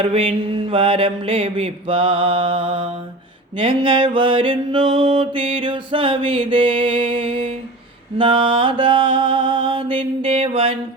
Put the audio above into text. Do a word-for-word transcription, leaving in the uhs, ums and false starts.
വരം ലഭിപ്പാൻ ഞങ്ങൾ വരുന്നു തിരുസവിധേ. നാഥാ, നിന്റെ വൻ.